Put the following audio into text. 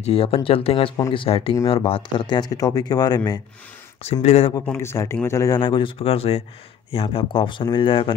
जी अपन चलते हैं इस फ़ोन की सेटिंग में और बात करते हैं आज के टॉपिक के बारे में। सिंपली गाइस आपको फ़ोन की सेटिंग में चले जाना है कुछ इस प्रकार से। यहाँ पे आपको ऑप्शन मिल जाएगा।